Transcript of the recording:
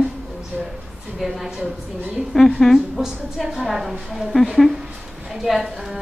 Уже себя начал ценить. Boshqacha qaradim hayotga. Agar.